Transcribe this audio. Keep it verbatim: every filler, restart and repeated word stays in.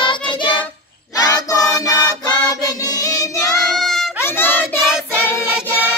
La kona kabeninya, anode seleje.